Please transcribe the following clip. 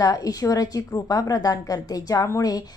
ईश्वराची कृपा प्रदान करते, ज्यामुळे.